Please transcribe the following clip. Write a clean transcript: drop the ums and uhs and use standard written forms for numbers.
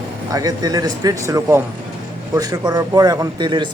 আগে তেলের স্পিড ছিল কম, পরিষ্কার করার পর এখন তেলের।